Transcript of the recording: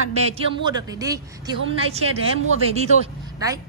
Bạn bè chưa mua được để đi thì hôm nay xe rẻ mua về đi thôi. Đấy.